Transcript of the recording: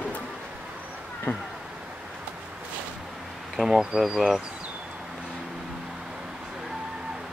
Come off of